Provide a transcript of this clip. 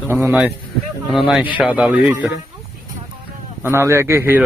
Andando na enxada ali, eita. Ana ali é guerreira.